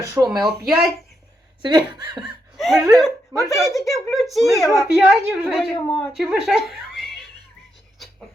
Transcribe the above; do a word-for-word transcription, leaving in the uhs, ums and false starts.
Що ми опять? Світ? Ми ж, ми ж, Оце я тільки ми що, включила. п'яні вже? Чи, Твою мать. чи ми ще?